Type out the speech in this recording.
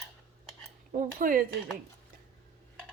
못 보여드리.